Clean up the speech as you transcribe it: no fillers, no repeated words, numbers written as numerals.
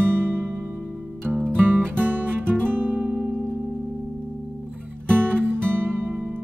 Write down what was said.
(no speech)